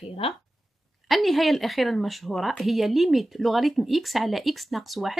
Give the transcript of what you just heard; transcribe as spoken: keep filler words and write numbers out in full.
النهاية الأخيرة المشهورة هي limite logarithme x على x ناقص واحد.